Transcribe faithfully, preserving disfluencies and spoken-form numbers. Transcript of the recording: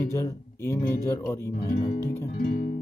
Major, ए major और E minor, ठीक है।